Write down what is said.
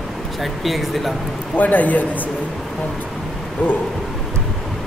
60 px দিলাম। কয়টা ইয়ে দিছে ভাই ফন্ট? ও।